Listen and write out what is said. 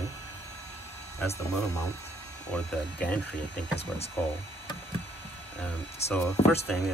That's the motomount, or the gantry, I think is what it's called. So first thing